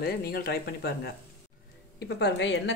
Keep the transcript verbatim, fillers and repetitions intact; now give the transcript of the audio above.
நீங்கள் ட்ரை பண்ணி பாருங்கள். இப்போ பாருங்கள், எண்ணெய்.